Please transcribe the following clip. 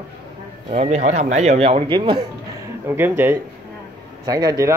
Rồi em đi hỏi thăm nãy giờ vòng em kiếm chị. Sẵn cho chị đó.